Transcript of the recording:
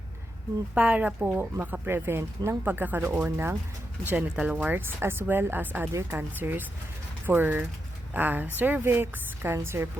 Para po makaprevent ng pagkakaroon ng genital warts as well as other cancers for cervix, cancer po.